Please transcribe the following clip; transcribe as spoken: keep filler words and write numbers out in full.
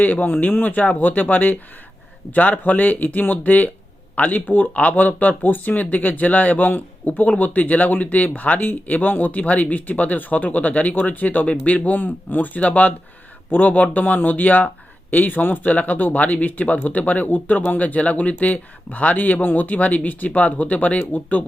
এবং নিম্নচাপ হতে পারে, যার ফলে ইতিমধ্যে আলিপুর আবহাওয়া দপ্তর পশ্চিমের দিকে জেলা এবং উপকূলবর্তী জেলাগুলিতে ভারী এবং অতি ভারী বৃষ্টিপাতের সতর্কতা জারি করেছে। তবে বীরভূম, মুর্শিদাবাদ, পূর্ব বর্ধমান, নদিয়া এই সমস্ত এলাকাতেও ভারী বৃষ্টিপাত হতে পারে। উত্তরবঙ্গের জেলাগুলিতে ভারী এবং অতি ভারী বৃষ্টিপাত হতে পারে। উত্তর।